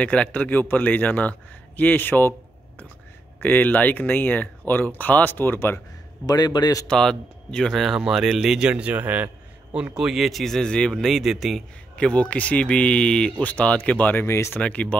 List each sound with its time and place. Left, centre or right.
0.0 s speech: left
3.4 s speech: left
6.2 s a man's voice: left
6.9 s speech: centre
8.8 s a man's voice: right
9.9 s speech: centre
11.9 s speech: centre
14.2 s speech: left
14.6 s speech: left